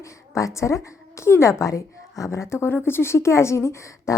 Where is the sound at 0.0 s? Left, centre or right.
Left.